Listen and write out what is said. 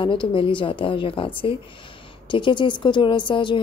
तो मिल ही जाता है हर जगह से। ठीक है जी, इसको थोड़ा सा जो।